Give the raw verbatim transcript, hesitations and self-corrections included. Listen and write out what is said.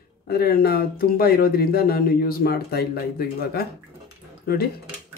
ಅಂದರೆ ನಾವು ತುಂಬ ಇರೋದ್ರಿಂದ ನಾನು ಯೂಸ್ ಮಾಡ್ತಾ ಇಲ್ಲ ಇದು ಇವಾಗ. ನೋಡಿ.